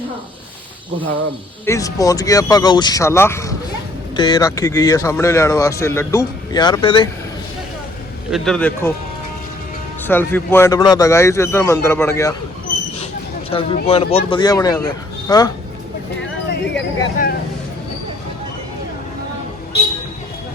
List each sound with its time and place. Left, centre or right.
1.6 s speech: centre
8.3 s a man's voice: centre
10.1 s speech: centre
13.5 s speech: centre
16.7 s speech: left